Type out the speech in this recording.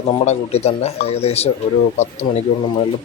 നമ്മുടെ കൂട്ടിൽ തന്നെ ഏകദേശം ഒരു 10 മണിക്കൂറിന് മുകളിൽ.